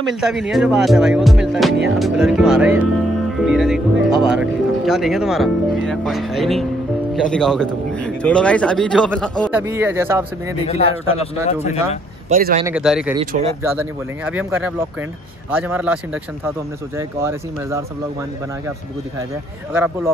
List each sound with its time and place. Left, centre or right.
0.1 s speech: centre
10.6 s speech: left
12.4 s speech: right
12.6 s speech: centre
19.7 s speech: centre